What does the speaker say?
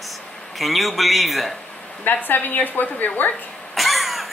Can you believe that? That's 7 years worth of your work.